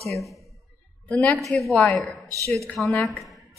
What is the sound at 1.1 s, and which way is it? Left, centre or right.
Speech, centre.